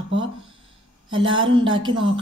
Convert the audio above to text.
അപ്പോൾ എല്ലാവരും ഉണ്ടാക്കി നോക്കണം.